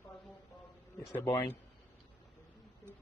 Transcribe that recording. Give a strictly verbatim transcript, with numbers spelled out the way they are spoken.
Esse é bom, hein?